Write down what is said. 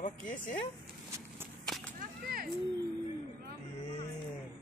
ବାବା, କିଏ ସିଏ?